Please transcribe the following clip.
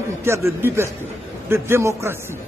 Une terre de liberté, de démocratie.